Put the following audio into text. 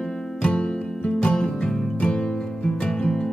(no speech)